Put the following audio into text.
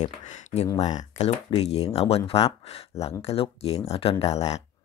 Nhưng mà cái lúc đi diễn ở bên Pháp lẫn cái lúc diễn ở trên Đà Lạt.